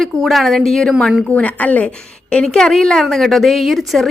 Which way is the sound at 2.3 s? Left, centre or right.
Centre.